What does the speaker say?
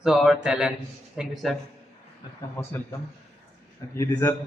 Show our talent. Thank you, sir. Welcome, most welcome. You deserve.